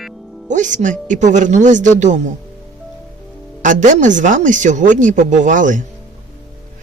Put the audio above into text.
Ось ми і повернулись додому. А де ми з вами сьогодні побували?